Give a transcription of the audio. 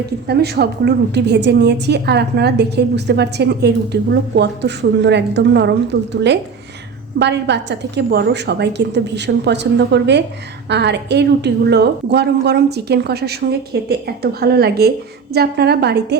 কিন্তু আমি সবগুলো রুটি ভেজে নিয়েছি, আর আপনারা দেখেই বুঝতে পারছেন এই রুটিগুলো কত সুন্দর, একদম নরম তুলতুলে। বাড়ির বাচ্চা থেকে বড় সবাই কিন্তু ভীষণ পছন্দ করবে। আর এই রুটিগুলো গরম গরম চিকেন কষার সঙ্গে খেতে এত ভালো লাগে যে আপনারা বাড়িতে